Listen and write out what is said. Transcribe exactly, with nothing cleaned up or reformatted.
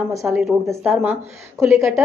મસાલી road વિસ્તારમાં ખુલ્લી ગટર.